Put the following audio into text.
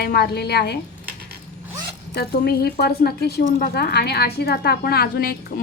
मारलेली आहे. तर तुम्ही ही पर्स नक्की शिवून बघा. आणि अशीच आता आपण अजून एक.